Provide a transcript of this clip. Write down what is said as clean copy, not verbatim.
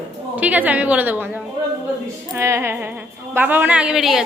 ঠিক আছে, আমি বলে দেবো, যাও। হ্যাঁ হ্যাঁ হ্যাঁ হ্যাঁ, বাবা মানে আগে বেরিয়ে গেছে।